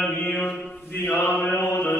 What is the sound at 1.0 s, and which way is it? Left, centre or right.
Mantra, left.